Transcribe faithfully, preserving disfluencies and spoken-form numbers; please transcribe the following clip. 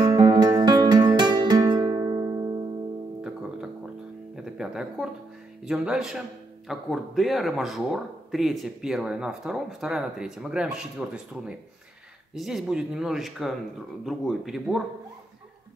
Такой вот аккорд. Это пятый аккорд. Идем дальше. Аккорд D, ре мажор, третья, первая на втором, вторая на третьем. Играем с четвертой струны. Здесь будет немножечко другой перебор.